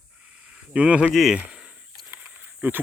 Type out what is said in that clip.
요 녀석이 요 두.